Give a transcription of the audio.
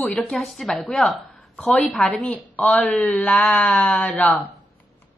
이렇게 하시지 말고요. 거의 발음이 a lot of.